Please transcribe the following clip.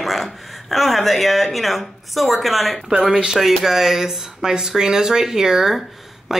I don't have that yet, you know, still working on it. But let me show you guys. My screen is right here. My